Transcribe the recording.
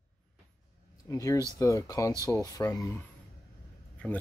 And here's the console from the